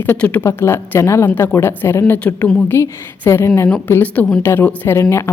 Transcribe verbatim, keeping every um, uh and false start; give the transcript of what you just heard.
ఇక చుట్టుపక్కల జనాలంతా కూడా శరణ్య చుట్టూ మూగి శరణ్యను పిలుస్తూ ఉంటారు. శరణ్య.